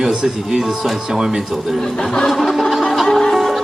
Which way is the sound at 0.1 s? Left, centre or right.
Right.